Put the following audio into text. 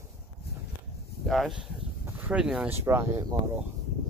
Guys, pretty nice Bryant model.